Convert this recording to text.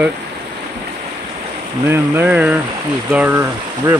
And then there is our river.